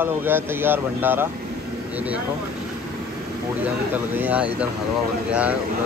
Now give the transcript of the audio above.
हो गया है तैयार भंडारा। ये देखो पूड़ियाँ भी तल गई हैं, इधर हलवा बन गया है, उधर।